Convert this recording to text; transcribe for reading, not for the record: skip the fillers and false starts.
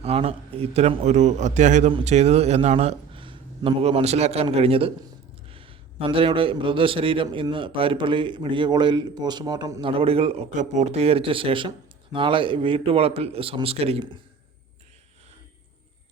ആണ് ഇത്തരം ഒരു അത്യാഹിതം ചെയ്തത് എന്നാണ് നമുക്ക് മനസ്സിലാക്കാൻ കഴിഞ്ഞത്. നന്ദനയുടെ മൃതശരീരം ഇന്ന് പാരിപ്പള്ളി മെഡിക്കൽ കോളേജിൽ പോസ്റ്റ്മോർട്ടം നടപടികൾ ഒക്കെ പൂർത്തീകരിച്ച ശേഷം നാളെ വീട്ടുവളപ്പിൽ സംസ്കരിക്കും.